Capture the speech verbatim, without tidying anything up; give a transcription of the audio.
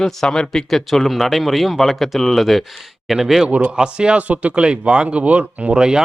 சமர்ப்பிக்க சொல்லும் நடைமுறையும் வழக்கத்தில் உள்ளது. எனவே ஒரு அசையா சொத்துக்களை வாங்குவோர் முறையான.